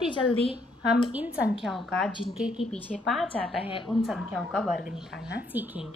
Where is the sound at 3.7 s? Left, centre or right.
Left.